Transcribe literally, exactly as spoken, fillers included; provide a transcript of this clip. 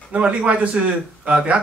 那么另外就是呃，等下。